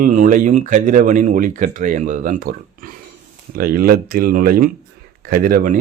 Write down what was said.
நுழையும் கதிரவனின் ஒளிக்கற்றை என்பதுதான் பொருள். இல்லை, இல்லத்தில் நுழையும் கதிரவனின்.